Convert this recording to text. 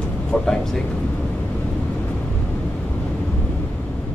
For time's sake.